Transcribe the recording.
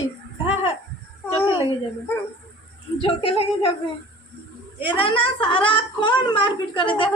হ্যাঁ হ্যাঁ, চোখে লেগে যাবে, চোখে লেগে যাবে। এরা না সারাক্ষণ মারপিট করে, দেখো।